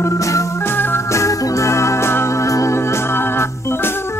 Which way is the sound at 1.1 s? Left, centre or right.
Left.